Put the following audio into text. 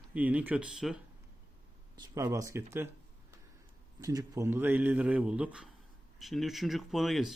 İyinin kötüsü. Süper Basket'te. İkinci kuponda da 50 lirayı bulduk. Şimdi üçüncü kupona.